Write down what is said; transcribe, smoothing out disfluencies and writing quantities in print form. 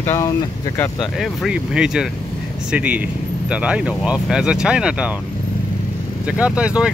Town, Jakarta. Every major city that I know of has a Chinatown. Jakarta is no